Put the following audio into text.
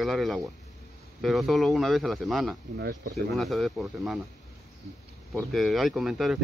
Arreglar el agua, pero solo una vez a la semana. Una vez por semana. Una vez por semana. Porque hay comentarios que